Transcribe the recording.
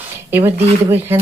এবার দিয়ে দেবো এখানে।